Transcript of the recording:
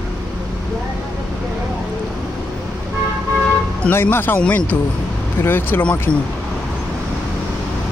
No hay más aumento, pero este es lo máximo.